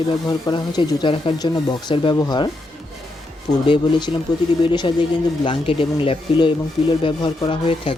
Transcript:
ব্যবহার করা হয়েছে জুতা রাখার জন্য বক্সের ব্যবহার। পূর্বেই বলেছিলাম প্রতিটি বেডের সাথে কিন্তু ব্ল্যাঙ্কেট এবং ল্যাপ পিলো এবং পিলোর ব্যবহার করা হয়ে থাকে।